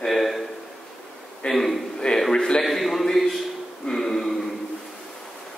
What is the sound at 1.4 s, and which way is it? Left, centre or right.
Speech, centre.